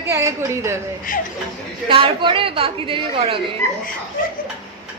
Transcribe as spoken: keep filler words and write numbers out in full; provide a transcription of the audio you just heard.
আগে করিয়ে দেবে, তারপরে বাকিদেরকে করাবে।